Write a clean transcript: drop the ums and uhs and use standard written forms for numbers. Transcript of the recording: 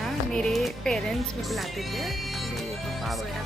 मेरे पेरेंट्स मेरे को लाते थे, मेरे पापा वगैरह।